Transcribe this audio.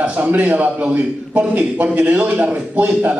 Asamblea va a aplaudir. ¿Por qué? Porque le doy la respuesta a la